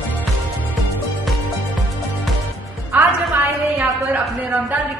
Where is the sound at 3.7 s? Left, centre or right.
Right.